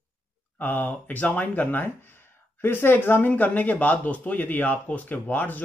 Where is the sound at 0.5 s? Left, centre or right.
Left.